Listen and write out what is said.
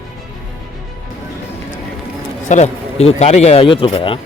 Sir, ಇದು ಕಾರಿಗೆ 50 ರೂಪಾಯಾ?